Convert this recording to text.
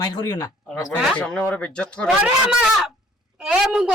মাইর করিও না। আর সামনে ওরা বেইজ্জত করে। ওরে আমার, এ মুখ।